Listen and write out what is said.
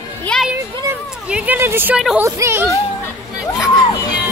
Yeah, you're gonna destroy the whole thing.